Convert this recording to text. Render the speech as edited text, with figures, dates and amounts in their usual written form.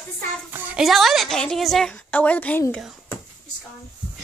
Is that why that painting is there? Oh, where'd the painting go? It's gone.